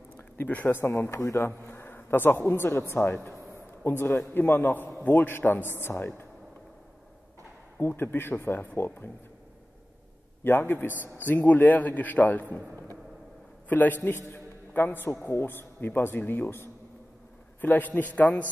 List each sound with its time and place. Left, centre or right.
0.4 s a man's voice: left
0.8 s speech: left
1.6 s a woman's voice: left
3.5 s a sound: left
4.3 s speech: left
7.8 s speech: left
10.4 s a man's voice: left
13.7 s a man's voice: left